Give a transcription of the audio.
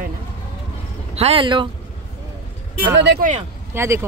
Hi, hello. Hello, देखो यहाँ. यहाँ देखो.